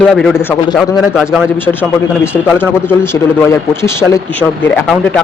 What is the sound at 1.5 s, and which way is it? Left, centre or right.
A man's voice, centre.